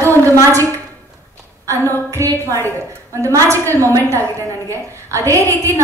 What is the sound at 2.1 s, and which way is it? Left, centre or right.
A woman's voice, right.